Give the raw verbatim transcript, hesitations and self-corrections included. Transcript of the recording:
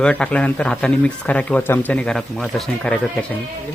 सगळं टाकल्यानंतर हाताने मिक्स करा किंवा चमच्याने करा, तुम्हाला जशाने करायचं त्याच्याने.